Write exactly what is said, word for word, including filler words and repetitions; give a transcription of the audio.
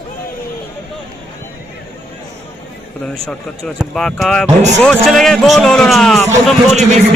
প্রথমে শর্ট করতে হচ্ছে বাঁকা এবং গোল চলে গিয়ে গোল হলো না, প্রথম গোলই মিস।